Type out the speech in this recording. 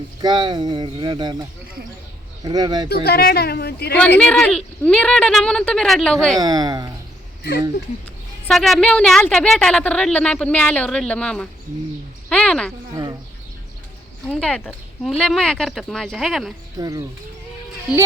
का रडाना रडाय पाहिजे. कोण? मी रडना म्हणून तुम्ही रडला होय? हा, मग. सगळ्या मेवण्या आलत्या भेटायला तर रडलं नाही, पण मी आल्यावर रडलं मामा. है ना? हा. मग काय तर, लय माया करतात माझ्या, आहे का ना? तर.